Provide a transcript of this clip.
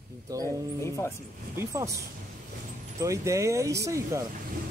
Então, bem fácil. Bem fácil. Então a ideia é isso aí, cara.